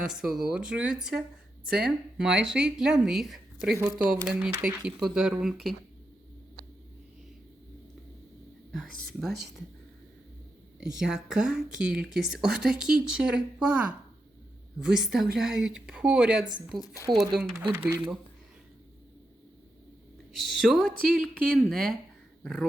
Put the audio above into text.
Насолоджуються. Це майже і для них приготовлені такі подарунки. Ось, бачите, яка кількість, отакі черепа виставляють поряд з входом в будинок. Що тільки не